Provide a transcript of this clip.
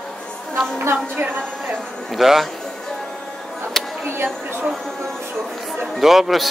Нам черга не треба. Да. Там клієнт прийшов, купив, ушов. Все. Добре.